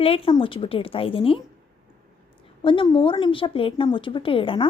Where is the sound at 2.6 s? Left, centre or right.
Left.